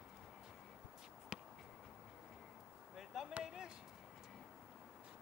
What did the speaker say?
Ben je dominators?